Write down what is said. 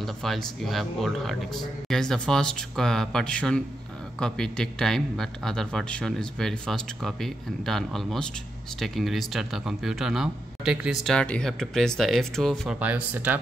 The files you have old hard disk. Guys, the first partition copy take time, but other partition is very fast copy and done almost. It's taking restart the computer now. Take restart, you have to press the F2 for BIOS setup.